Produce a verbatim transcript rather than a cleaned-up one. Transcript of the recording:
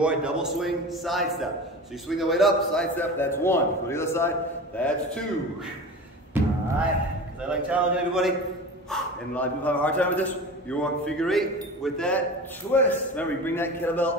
Double swing, side step. So you swing the weight up, side step, that's one. Go to the other side, that's two. All right, because I like challenging everybody, and a lot of people have a hard time with this. Your figure eight with that twist. Remember, you bring that kettlebell